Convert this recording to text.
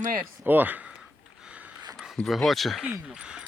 О! Бегоче. Спокійно.